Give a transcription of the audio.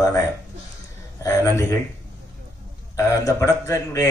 நன்றிகள். அந்த படத்தினுடைய.